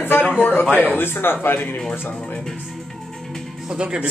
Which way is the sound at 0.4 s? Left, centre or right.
Left.